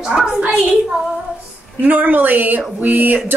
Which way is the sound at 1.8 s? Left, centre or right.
Right.